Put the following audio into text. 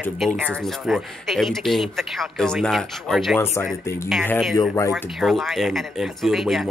Your voting system is for. Everything is not a one-sided thing. You have your right to vote and feel the way you want.